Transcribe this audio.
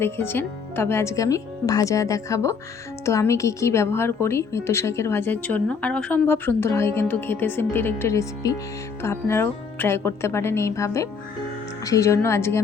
দেখেছেন, তবে আজকে আমি ভাজা দেখাবো। তো আমি কি কি ব্যবহার করি মেথো শাকের ভাজার জন্য, আর অসম্ভব সুন্দর হয় কিন্তু খেতে, সিম্পল একটা রেসিপি, তো আপনারাও ট্রাই করতে পারেন এইভাবে। সেই জন্য আজকে।